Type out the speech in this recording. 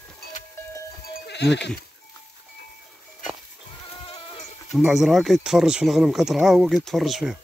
هاكي المعز راه كيتفرج في الغنم كترعى، هو كيتفرج فيها.